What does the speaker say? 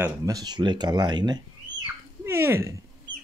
Εδώ μέσα σου λέει καλά είναι. Ναι.